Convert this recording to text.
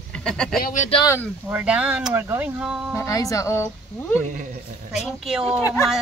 Yeah, we're done. We're done. We're going home. My eyes are all. Thank you.